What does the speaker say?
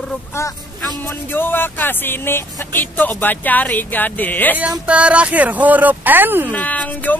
Huruf A. Amun jua ka sini itu bacari gadis. Yang terakhir huruf N. Nang jua.